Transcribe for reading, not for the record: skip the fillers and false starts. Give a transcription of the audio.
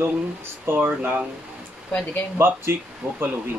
Yung store ng Pwede kayo. Bapchick Buffalo Wings.